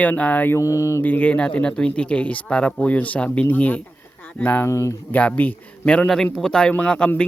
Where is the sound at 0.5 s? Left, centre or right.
Left.